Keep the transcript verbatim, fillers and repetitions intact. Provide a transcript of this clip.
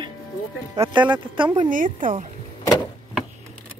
A tela tá tão bonita, ó.